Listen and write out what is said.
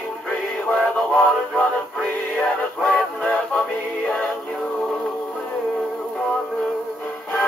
Tree where the water's running free and it's waiting there for me and you. Clear water.